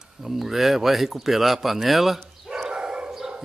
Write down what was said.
A mulher vai recuperar a panela.